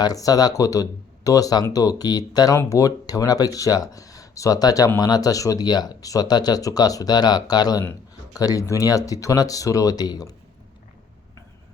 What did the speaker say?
आरसा दाखवतो. तो सांगतो की इतरांवर बोट ठेवण्यापेक्षा स्वतःच्या मनाचा शोध घ्या, स्वतःच्या चुका सुधारा, कारण खरी दुनिया तिथूनच सुरू होते.